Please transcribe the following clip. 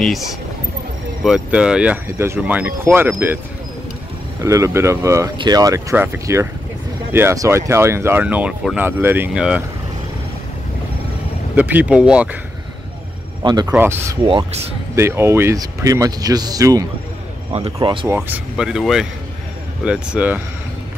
Nice. But yeah, it does remind me quite a bit, a little bit of chaotic traffic here. Yeah, so Italians are known for not letting the people walk on the crosswalks. They always pretty much just zoom on the crosswalks. But either way, let's